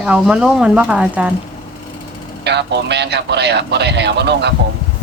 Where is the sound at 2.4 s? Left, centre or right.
Right.